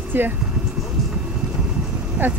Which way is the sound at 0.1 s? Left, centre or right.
Right.